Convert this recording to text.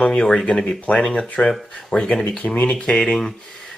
Of you, are you going to be planning a trip? Or are you going to be communicating?